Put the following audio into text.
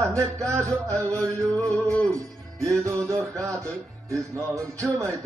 Не кажу I love you, їду до хати із новим чумайданом.